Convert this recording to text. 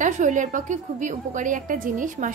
এটা শরীরের পক্ষে খুবই উপকারী একটা জিনিস।